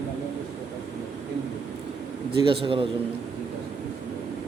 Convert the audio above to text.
জিজ্ঞাসা করার জন্য। জিজ্ঞাসা করছিল।